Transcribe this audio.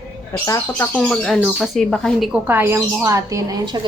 Natakot akong mag-ano kasi baka hindi ko kayang buhatin. Ayan siya.